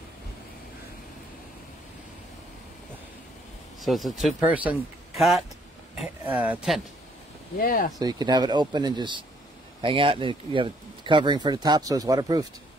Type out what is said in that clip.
So it's a two-person cot tent. Yeah. So you can have it open and just hang out, and you have a covering for the top so it's waterproofed.